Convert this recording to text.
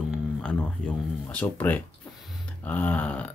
Ano, yung asopre.